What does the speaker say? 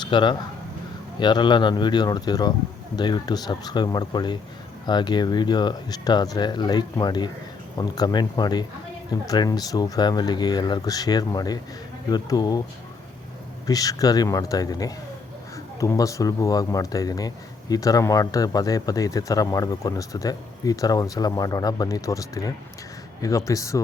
ನಮಸ್ಕಾರ. ಯಾರೆಲ್ಲ ನನ್ನ ವೀಡಿಯೋ ನೋಡ್ತಿದ್ರೋ ದಯವಿಟ್ಟು ಸಬ್ಸ್ಕ್ರೈಬ್ ಮಾಡ್ಕೊಳ್ಳಿ. ಹಾಗೆ ವಿಡಿಯೋ ಇಷ್ಟ ಆದರೆ ಲೈಕ್ ಮಾಡಿ, ಒಂದು ಕಮೆಂಟ್ ಮಾಡಿ, ನಿಮ್ಮ ಫ್ರೆಂಡ್ಸು ಫ್ಯಾಮಿಲಿಗೆ ಎಲ್ಲರಿಗೂ ಶೇರ್ ಮಾಡಿ. ಇವತ್ತು ಫಿಶ್ ಕರಿ ಮಾಡ್ತಾಯಿದ್ದೀನಿ. ತುಂಬ ಸುಲಭವಾಗಿ ಮಾಡ್ತಾಯಿದ್ದೀನಿ. ಈ ಥರ ಮಾಡಿದ್ರೆ ಪದೇ ಪದೇ ಇದೇ ಥರ ಮಾಡಬೇಕು ಅನ್ನಿಸ್ತದೆ. ಈ ಥರ ಒಂದು ಸಲ ಮಾಡೋಣ ಬನ್ನಿ, ತೋರಿಸ್ತೀನಿ. ಈಗ ಫಿಶ್ಶು.